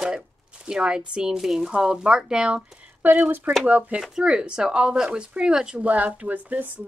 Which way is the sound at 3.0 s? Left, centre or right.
Right.